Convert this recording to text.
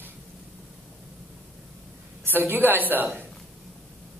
So you guys,